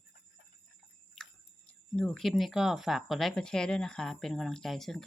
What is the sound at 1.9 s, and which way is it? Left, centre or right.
Speech, centre.